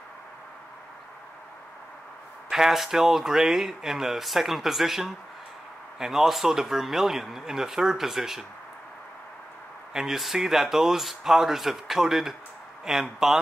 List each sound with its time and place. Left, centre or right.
2.5 s speech: centre
9.9 s speech: centre